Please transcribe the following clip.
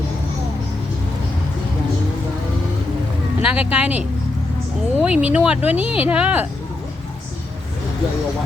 นั่งใกล้ๆนี่ อุ้ยมีนวดด้วยนี่เธอ ใหญ่กว่า